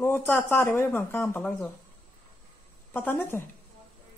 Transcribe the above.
रोज 4 बजे अपना काम पर लग जाओ, पता नहीं थे।